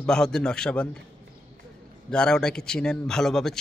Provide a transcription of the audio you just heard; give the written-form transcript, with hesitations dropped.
বাহাউদ্দিন নকশবন্দ, যারা ওটাকে চিনেন ভালোভাবে।